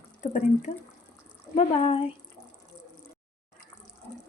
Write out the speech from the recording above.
तोपर्यंत बाय.